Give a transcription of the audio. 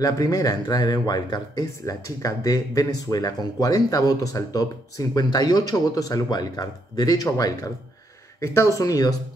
La primera a entrar en el wildcard es la chica de Venezuela con 40 votos al top, 58 votos al wildcard, derecho a wildcard. Estados Unidos,